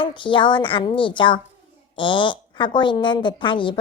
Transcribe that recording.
귀여운 앞니죠. 에 하고 있는 듯한 입을.